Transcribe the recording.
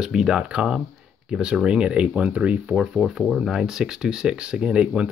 Give us a ring at 813-444-9626. Again, 813.